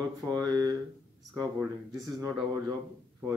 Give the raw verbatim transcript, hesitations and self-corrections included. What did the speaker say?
Work for a scaffolding. This is not our job. For.